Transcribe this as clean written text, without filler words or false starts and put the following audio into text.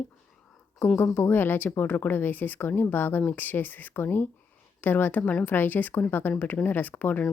కుంకుమ పువ్వు, ఎలాచీ పౌడర్ కూడా వేసేసుకొని బాగా మిక్స్ చేసేసుకొని తర్వాత మనం ఫ్రై చేసుకొని పక్కన పెట్టుకున్న రస్క్ పౌడర్ని.